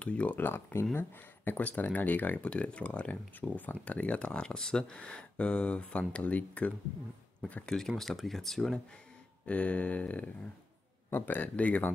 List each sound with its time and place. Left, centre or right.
0.0 s speech: left
0.4 s speech: left
7.6 s speech: centre
9.5 s speech: left